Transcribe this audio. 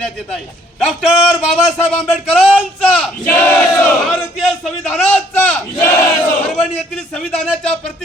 येत आहे. डॉक्टर बाबासाहेब आंबेडकरांचा, भारतीय संविधानाचा, परभणी येथील संविधानाच्या प्रति.